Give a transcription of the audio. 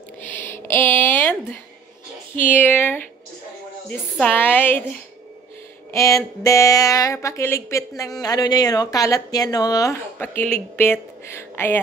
And here, this side. And there, pakiligpit ng ano niya yun, no? Kalat niya, no? Pakiligpit. Ayan.